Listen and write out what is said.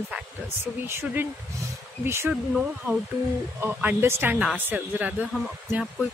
Factors. So we should know how to understand ourselves rather हम अपने आप को।